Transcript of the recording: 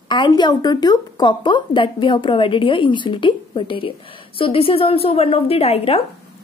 And the outer tube copper that we have provided here insulating material. So this is also one of the diagram.